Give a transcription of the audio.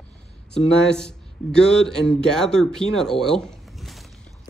Some nice, good and gather peanut oil.